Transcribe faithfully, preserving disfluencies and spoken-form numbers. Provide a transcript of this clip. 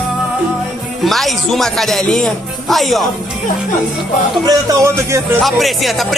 Mais uma cadelinha. Aí, ó. Apresenta outro aqui. Apresenta, apresenta.